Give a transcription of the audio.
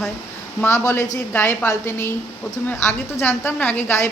হয়। মা বলে যে গায়ে পালতে নেই। প্রথমে আগে তো জানতাম না, আগে গায়ে।